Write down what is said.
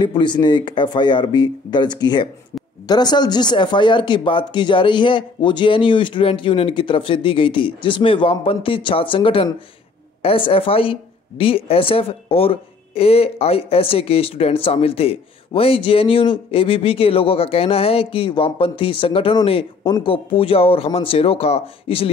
Police ने एक FIR भी दर्ज की है। दरअसल जिस एफआईआर की बात की जा रही है वो JNU student union की तरफ से दी गई थी, जिसमें वामपंथी छात्र संगठन एसएफआई, डीएसएफ और एआईएसए के स्टूडेंट शामिल थे। वहीं जेएनयू एबीपी के लोगों का कहना है कि वामपंथी संगठनों ने उनको पूजा और हवन से रोका, इसलिए।